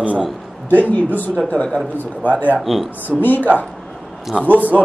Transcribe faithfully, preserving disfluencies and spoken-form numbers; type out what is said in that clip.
Dangi duk su tattara ƙarfinsu gaba ɗaya, su miƙa, su zo su zauna.